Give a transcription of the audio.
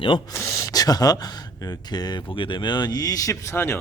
자, 이렇게 보게 되면 24년.